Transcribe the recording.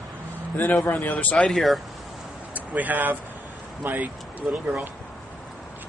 And then over on the other side here, we have my little girl.